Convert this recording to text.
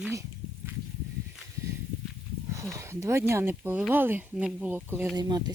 Фу, 2 дня не поливали, не було коли займатися.